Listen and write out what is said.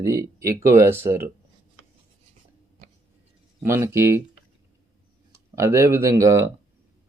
ఎక్కువ వేస్తారు మనకి. అదేవిధంగా.